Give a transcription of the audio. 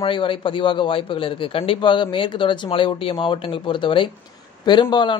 மழை வரை பதிவாக வாய்ப்புகள் இருக்குது. கண்டிப்பாக மேற்கு தொடர்ச்சி மலை ஒட்டிய மாவட்டங்கள் பொறுத்தவரை பெரும்பாலான